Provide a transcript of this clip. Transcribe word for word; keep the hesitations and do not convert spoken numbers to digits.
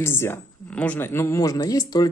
Нельзя. Можно, ну, можно есть только.